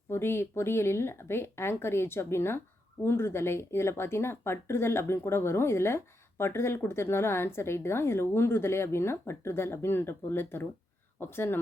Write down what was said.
பொறியியலில் போய் ஆங்கரேஜ் அப்படின்னா ஊன்றுதலை. இதில் பார்த்தீங்கன்னா பற்றுதல் அப்படின்னு கூட வரும். இதில் பற்றுதல் கொடுத்துருந்தாலும் ஆன்சர் ரைட்டு தான். இதில் ஊன்றுதலை அப்படின்னா பற்றுதல் அப்படின்ற பொருளை தரும். ஆப்ஷன்.